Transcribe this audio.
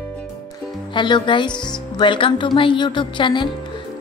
Hello guys, welcome to my YouTube channel.